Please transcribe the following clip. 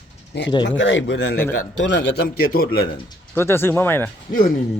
เนี่ย สิได้ มันก็ได้เบิดนั่นแหละก็ตัวนั้นก็จำเจียโทษแล้วนั่น ตัวจะซื้อมาใหม่น่ะ นี่นี่